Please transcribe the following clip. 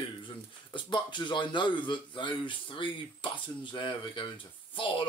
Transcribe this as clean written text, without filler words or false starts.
And as much as I know that those three buttons there are going to fall